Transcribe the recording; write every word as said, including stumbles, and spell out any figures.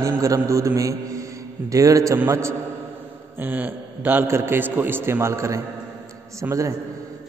नीम गर्म दूध में डेढ़ चम्मच डाल करके इसको इस्तेमाल करें, समझ रहे हैं।